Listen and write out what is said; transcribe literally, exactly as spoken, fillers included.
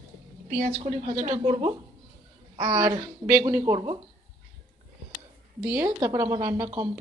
পেঁয়াজ কলি ভাজাটা করব আর বেগুনি করব, দিয়ে তারপর আমার রান্না কমপ্লিট।